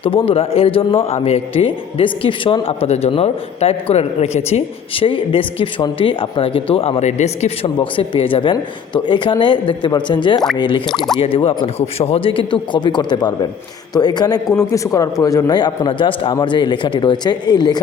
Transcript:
তো বন্ধুরা, এর জন্য আমি একটি ডেসক্রিপশন আপনাদের জন্য টাইপ করে রেখেছি। সেই ডেসক্রিপশনটি আপনারা কিন্তু আমার এই ডেসক্রিপশন বক্সে পেয়ে যাবেন। তো এখানে দেখতে পাচ্ছেন যে আমি লেখাটি দিয়ে দেবো, আপনারা খুব সহজেই কিন্তু কপি করতে পারবেন। তো এখানে কোনো কিছু করার প্রয়োজন নাই, আপনারা জাস্ট আমার যে লেখাটি রয়েছে এই লেখা।